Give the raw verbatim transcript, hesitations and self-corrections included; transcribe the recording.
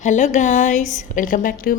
Hello guys, welcome back to.